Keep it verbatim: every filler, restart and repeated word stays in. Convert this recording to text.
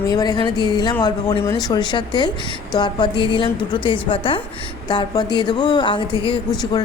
এবার এখানে দিয়ে দিলাম অল্প পরিমাণে সরিষার তেল, তারপর দিয়ে দিলাম দুটো তেজপাতা, তারপর দিয়ে দেবো আগে থেকে কুচি করে।